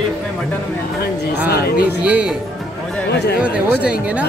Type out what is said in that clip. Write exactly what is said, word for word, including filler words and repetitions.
में मटन में। हाँ जी। हाँ, बीफ ये हो जाएगा, हो जाएंगे ना।